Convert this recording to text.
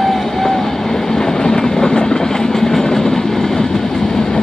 (no speech)